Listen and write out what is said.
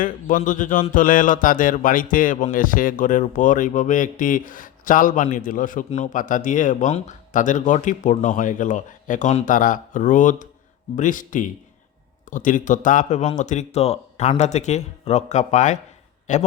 বন্ধু দুজন চলে এলো তাদের বাড়িতে এবং এসে ঘরের উপর এইভাবে একটি চাল বানিয়ে দিল শুকনো পাতা দিয়ে এবং তাদের ঘরটি পূর্ণ হয়ে গেল। এখন তারা রোদ, বৃষ্টি, অতিরিক্ত তাপ এবং অতিরিক্ত ঠান্ডা থেকে রক্ষা পায়। এবং।